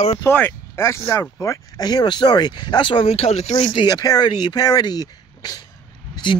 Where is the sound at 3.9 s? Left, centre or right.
Left.